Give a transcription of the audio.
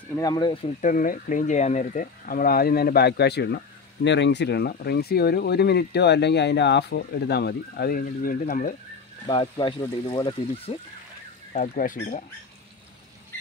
ഇനി നമ്മൾ ഫിൽറ്ററിന് ക്ലീൻ ചെയ്യാൻ നേരത്തെ നമ്മൾ ആദ്യം തന്നെ ബാക്ക് വാഷ് ഇടണം, പിന്നെ റിങ്സ് ഇടണം. റിങ്സ് ഒരു മിനിറ്റോ അല്ലെങ്കിൽ അതിന്റെ ഹാഫോ എടുത്താൽ മതി. അത് കഴിഞ്ഞിട്ട് വീണ്ടും നമ്മൾ ബാക്ക് വാഷിലോട്ട് ഇതുപോലെ തിരിച്ച് ബാക്ക് വാഷ് ഇടുക.